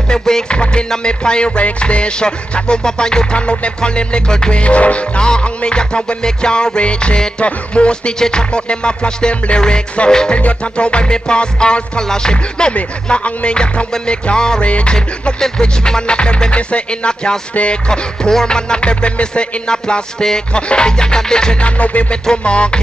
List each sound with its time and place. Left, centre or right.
0.1 s music: centre